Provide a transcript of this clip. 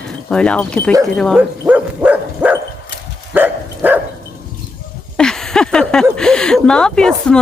Böyle av köpekleri var. Ne yapıyorsunuz?